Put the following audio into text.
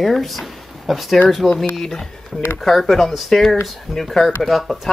Upstairs we'll need new carpet on the stairs, new carpet up